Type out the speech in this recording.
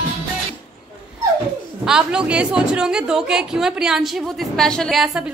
आप लोग ये सोच रहे होंगे दो केक क्यों है, प्रियांशी बहुत स्पेशल है, ऐसा।